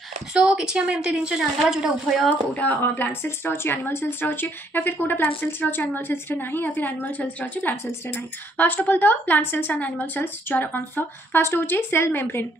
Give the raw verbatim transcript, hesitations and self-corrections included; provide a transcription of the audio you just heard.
Show କିଛି ଆମେ ଏମିତି ଜିନିଷ ଜାଣିଦେବା ଯେଉଁଟା ଉଭୟ କେଉଁଟା ପ୍ଲାଣ୍ଟ ସେଲ୍ସରେ ଅଛି, ଆନିମାଲ୍ ସେଲ୍ସରେ ଅଛି, ୟା ଫିର୍ କେଉଁଟା ପ୍ଲାଣ୍ଟ ସେଲ୍ସରେ ଅଛି, ଆନିମାଲ୍ ସେଲ୍ସରେ ନାହିଁ, ୟା ଫିର୍ ଆନିମାଲ୍ ସେଲ୍ସରେ ଅଛି, ପ୍ଲାଣ୍ଟ ସେଲ୍ସରେ ନାହିଁ। First of all ତ plant cells and animal cells ଯାହାର ଅଂଶ ଫାର୍ଷ୍ଟ ହେଉଛି ସେଲ୍ ମେମ୍ବ୍ରେନ୍।